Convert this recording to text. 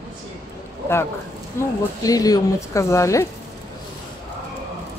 Так, ну вот лилию мы сказали.